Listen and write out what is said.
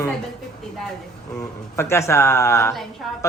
$750. Pagka sa Online shopping.